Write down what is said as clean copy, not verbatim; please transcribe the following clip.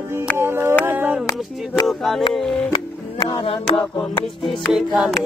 গেল একবার মিষ্টির দোকানে, নানান রকম মিষ্টি সেখানে।